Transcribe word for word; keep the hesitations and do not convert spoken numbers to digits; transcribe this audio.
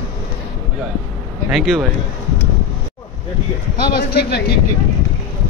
मजा आया। Thank you भाई। हाँ बस ठीक है, ठीक ठीक।